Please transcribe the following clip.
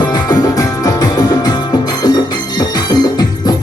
(no speech)